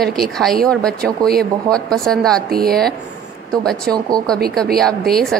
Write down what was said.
करके खाइए और बच्चों को ये बहुत पसंद आती है, तो बच्चों को कभी कभी आप दे सकते।